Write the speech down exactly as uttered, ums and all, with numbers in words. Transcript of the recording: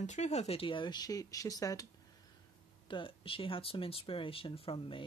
And through her video, she, she said that she had some inspiration from me.